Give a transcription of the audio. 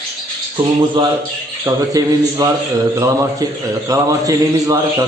Kumumuz var, gaga kemiğimiz var, kalamar kemiğimiz var.